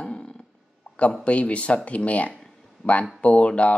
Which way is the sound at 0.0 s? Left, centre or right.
Left.